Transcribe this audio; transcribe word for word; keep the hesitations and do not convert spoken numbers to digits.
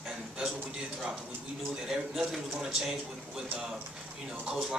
And that's what we did throughout the week. We knew that every, nothing was gonna change with, with uh, you know, Coach.